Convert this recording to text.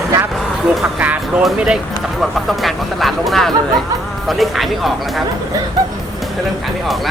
ครับปลูกผักกาดโดยไม่ได้สำรวจความต้องการของตลาดล่วงหน้าเลย ตอนนี้ขายไม่ออกแล้วครับ จะเริ่มขายไม่ออกแล้ว